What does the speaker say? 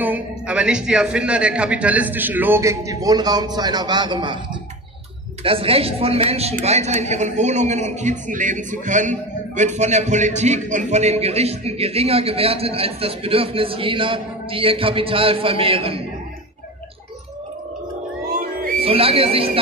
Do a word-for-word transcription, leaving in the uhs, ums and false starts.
Aber nicht die Erfinder der kapitalistischen Logik, die Wohnraum zu einer Ware macht. Das Recht von Menschen, weiter in ihren Wohnungen und Kiezen leben zu können, wird von der Politik und von den Gerichten geringer gewertet als das Bedürfnis jener, die ihr Kapital vermehren. Solange sich